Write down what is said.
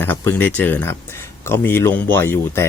นะครับเพิ่งได้เจอนะครับ ก็มีลงบ่อยอยู่แต่